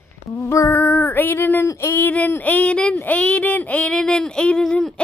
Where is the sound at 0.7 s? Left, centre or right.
Left.